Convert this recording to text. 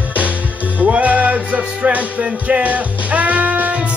Words of strength and care and